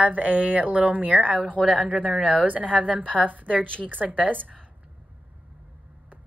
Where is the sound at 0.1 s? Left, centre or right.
Right.